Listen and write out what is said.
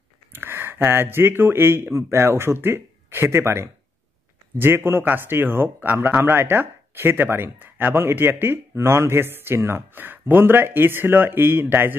যে কেউ এই ওষুধটি খেতে পারে, যে কোনো কাজটি হোক আমরা এটা খেতে পারি এবং এটি একটি নন ভেজ চিহ্ন। বন্ধুরা, এই ছিল এই।